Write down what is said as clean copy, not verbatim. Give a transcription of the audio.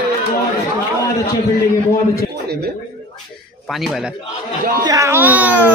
बहुत अच्छे फील्डिंग है, बहुत अच्छे। पानी वाला।